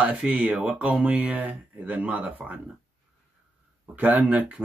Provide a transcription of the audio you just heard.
طائفية وقومية، إذا ماذا فعلنا؟ وكأنك.